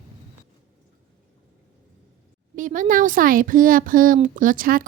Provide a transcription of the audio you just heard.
บีบมะนาวใส่เพื่อเพิ่มรสชาติ